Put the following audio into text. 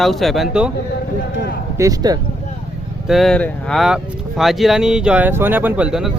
रावसाहेब आणि तो टेस्टर. तर हा फाजील आणि जॉय सोन्या पण पलतो ना.